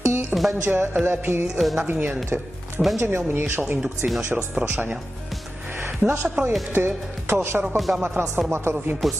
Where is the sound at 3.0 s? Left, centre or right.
Right.